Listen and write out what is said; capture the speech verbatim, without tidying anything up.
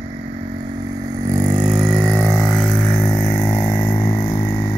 (no speech)